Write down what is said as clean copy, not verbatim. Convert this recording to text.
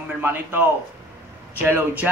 Mi hermanito Chelo.